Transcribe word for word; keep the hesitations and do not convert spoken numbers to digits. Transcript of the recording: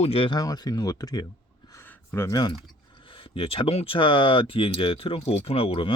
이제 사용할 수 있는 것들이에요. 그러면 이제 자동차 뒤에 이제 트렁크 오픈하고 그러면.